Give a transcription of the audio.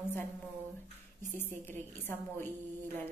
Saan mo isisegregate, saan mo ilalagay.